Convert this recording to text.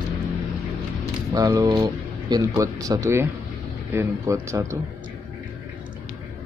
Lalu input 1 ya, input 1.